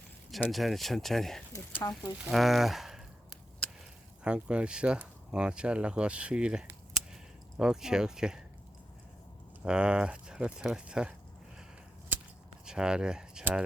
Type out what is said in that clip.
천천히, 천천히. 감고 있어. 아, 감고 있어? 어, 잘라. 그거 수일해. 오케이, 오케이. 아, 털어, 털어, 털어. 잘해, 잘해.